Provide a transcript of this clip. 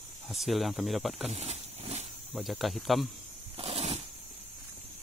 Hasil yang kami dapatkan, bajakah hitam.